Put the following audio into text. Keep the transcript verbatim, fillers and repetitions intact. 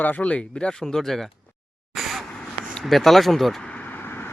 আসলে বিরাট সুন্দর জায়গা, বেতালা সুন্দর।